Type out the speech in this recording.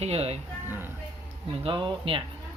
เฉยๆเหมือนเขาเนี่ย